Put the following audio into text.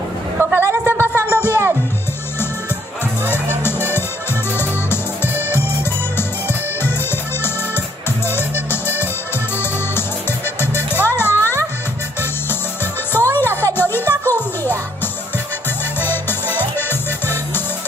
Ojalá la estén pasando bien. Hola, soy la señorita Cumbia.